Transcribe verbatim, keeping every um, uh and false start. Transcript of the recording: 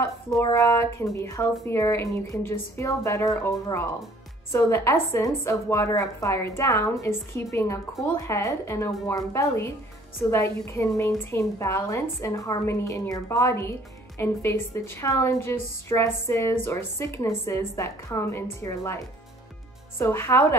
Flora can be healthier and you can just feel better overall. So the essence of Water Up Fire Down is keeping a cool head and a warm belly so that you can maintain balance and harmony in your body and face the challenges, stresses, or sicknesses that come into your life. So how